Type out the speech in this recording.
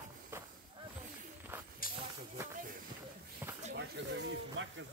Makaza.